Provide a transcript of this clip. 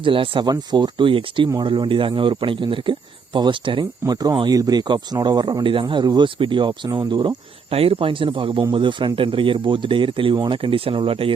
இதில் 742 XT model வண்டி தாங்க விற்பனைக்கு வந்திருக்கு. பவர் ஸ்டேரிங் மற்றும் ஆயில் பிரேக் ஆப்ஷனோட வர்ற வண்டி தாங்க. ரிவர்ஸ் பிடிஓ ஆப்ஷனும் வந்து வரும். டயர் பாயிண்ட்ஸ்னு பார்க்க போகும்போது front and rear both tyre தெளிவான கண்டிஷன் உள்ள டயர்.